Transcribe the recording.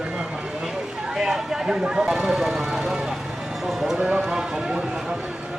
มากมายนะครับ นี่นะครับไม่ประมาทนะครับก็ขอได้รับความขอบคุณนะครับ